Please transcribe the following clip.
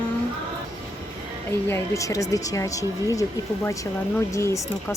Я йду через дитячий відділ і побачила, ну дійсно,